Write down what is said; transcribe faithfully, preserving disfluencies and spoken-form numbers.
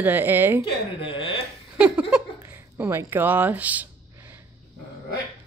Eh? Canada. Oh my gosh. All right.